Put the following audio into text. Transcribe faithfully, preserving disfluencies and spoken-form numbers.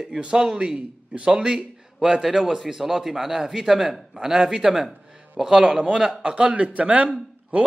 يصلي يصلي ويتجوز في صلاته، معناها في تمام، معناها في تمام. وقال علماؤنا أقل التمام هو.